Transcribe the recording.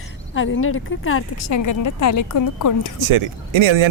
അതിന്റെ ഇടയ്ക്ക് കാർത്തിക് ശങ്കറിന്റെ തലയ്ക്കൊന്ന് കൊണ്ടു. ശരി, ഇനി അത് ഞാൻ.